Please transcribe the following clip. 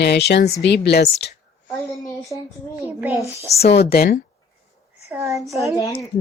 Nations be blessed. All the nations be blessed. So then, So then,